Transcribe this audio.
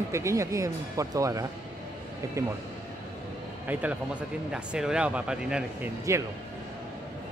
Pequeño aquí en Puerto Varas, este mall. Ahí está la famosa tienda Cero Grado para patinar en hielo.